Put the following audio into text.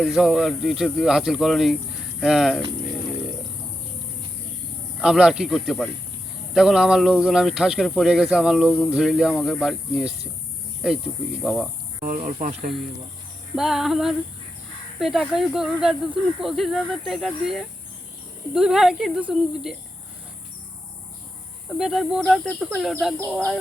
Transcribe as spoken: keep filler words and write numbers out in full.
সব হাসিল করেনি, হ্যাঁ, আমরা আর কি করতে পারি? তখন আমার লোকজন, আমি ঠাস করে পড়ে গেছে, আমার লোকজন ধরে নিয়ে আমাকে বাড়ি নিয়ে এসছে। এইটুকুই বাবা। আমার পাঁচটা মেয়ে বাবা। বা আমার পেটা করে গরুটা দুজন পঁচিশ হাজার টাকা দিয়ে দুই ভাইকে দুজন দিয়ে বেটার বোর্ডাতে তো হলো না গোয়া।